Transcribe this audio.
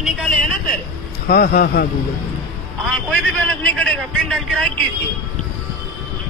निकाले है ना सर? हाँ, गूगल। हाँ, कोई भी बैलेंस नहीं कटेगा, पिन डाल के राइट कीजिए।